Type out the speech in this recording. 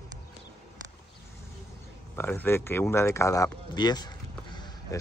Parece que una de cada 10.